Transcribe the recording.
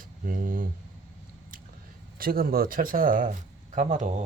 지금 뭐 철사 감아도.